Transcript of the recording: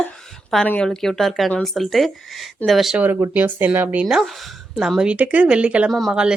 பாருங்கள் எவ்வளோ க்யூட்டாக இருக்காங்கன்னு சொல்லிட்டு. இந்த வருஷம் ஒரு குட் நியூஸ் என்ன அப்படின்னா, நம்ம வீட்டுக்கு வெள்ளிக்கிழமை.